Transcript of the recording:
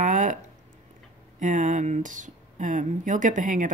And you'll get the hang of